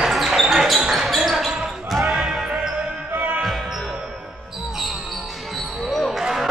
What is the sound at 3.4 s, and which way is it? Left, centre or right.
Music, centre.